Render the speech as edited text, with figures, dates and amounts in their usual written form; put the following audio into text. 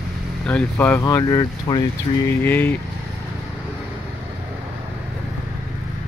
9500, 2388.